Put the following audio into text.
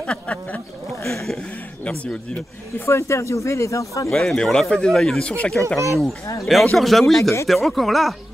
Merci Odile. Il faut interviewer les enfants. Ouais, mais on l'a fait déjà, il est sur chaque interview. Et encore Jawid, t'es encore là.